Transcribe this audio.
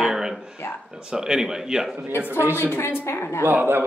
And so anyway, yeah. It's totally transparent now. Well, that